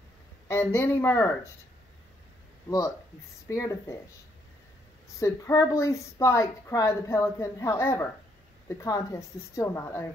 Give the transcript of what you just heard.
And then emerged. Look, he speared a fish. Superbly spiked, cried the pelican. However, the contest is still not over.